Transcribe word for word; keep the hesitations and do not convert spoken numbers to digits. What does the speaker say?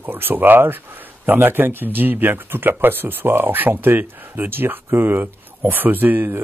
Sauvage. Il n'y en a qu'un qui le dit, bien que toute la presse soit enchantée de dire que on faisait.